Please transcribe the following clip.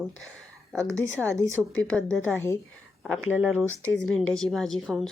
अगदी साधी सोपी पद्धत आहे. आपल्याला रोज तेच भेंड्याची भाजी खाऊन.